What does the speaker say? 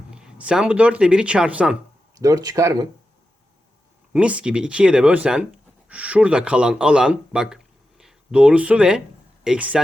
Sen bu 4 ile 1'i çarpsan 4 çıkar mı? Mis gibi 2'ye de bölsen şurada kalan alan bak doğrusu ve eksen.